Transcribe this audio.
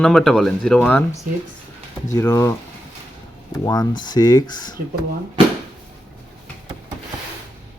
নাম্বারটা বলেন। 01 6 016 111।